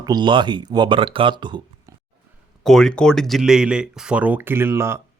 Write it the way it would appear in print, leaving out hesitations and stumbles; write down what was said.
അല്ലാഹി വബറകാതുഹു. കോഴിക്കോട് ജില്ലയിലെ ഫറോക്കിലുള്ള